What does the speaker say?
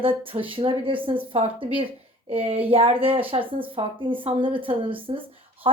Da taşınabilirsiniz. Farklı bir yerde yaşarsınız. Farklı insanları tanırsınız.